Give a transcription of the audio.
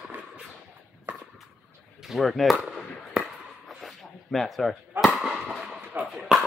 Good work, Nick. Matt, sorry. Oh, yeah.